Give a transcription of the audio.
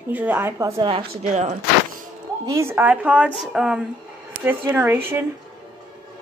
These are the iPods that I actually did own. These iPods, 5th generation.